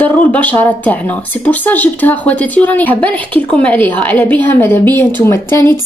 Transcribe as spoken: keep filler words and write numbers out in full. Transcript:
ضروا البشرة تاعنا. C'est pour ça جبتها خواتاتي وراني حابة نحكي لكم عليها، على بها ماذا بيا نتوما الثاني.